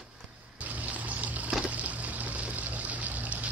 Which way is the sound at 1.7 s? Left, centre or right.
Right.